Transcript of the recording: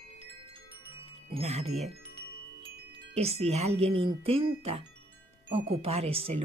Nadie. Y si alguien intenta ocupar ese